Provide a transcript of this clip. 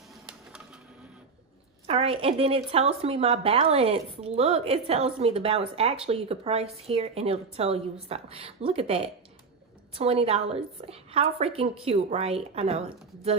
All right, and then it tells me my balance. Look, it tells me the balance. Actually, you could price here and it'll tell you. So look at that, $20. How freaking cute, right? I know the